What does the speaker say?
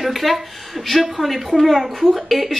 Leclerc, je prends les promos en cours et